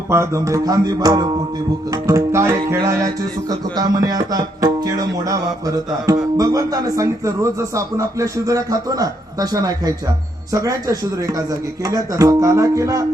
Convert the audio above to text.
पाळदंबे खांदी बार पोटी भूक, काय खेळायाचे सुख तुका म्हणे आता खेळ मोडावा परता. भगवंताने सांगितलं, रोज जसं आपण आपल्या शिदोऱ्या खातो ना तशा नाही खायच्या. सगळ्यांच्या शिदोऱ्या एका जागी केल्या, त्याचा काला केला.